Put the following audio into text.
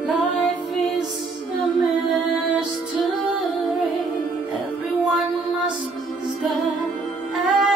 Life is a mystery. Everyone must stand.